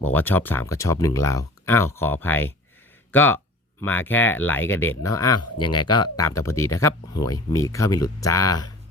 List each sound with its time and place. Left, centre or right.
0.0 s speech: centre
5.4 s speech: left
6.1 s speech: centre